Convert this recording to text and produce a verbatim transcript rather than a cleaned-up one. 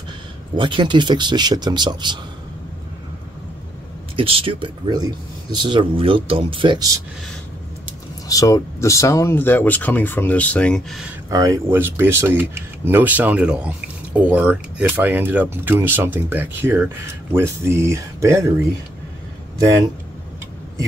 Why can't they fix this shit themselves? It's stupid, really. This is a real dumb fix. So the sound that was coming from this thing, all right, was basically no sound at all. Or if I ended up doing something back here with the battery, then you